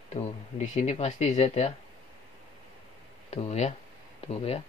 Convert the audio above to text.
Tuh, di sini pasti Z ya. Tuh ya. Tuh ya.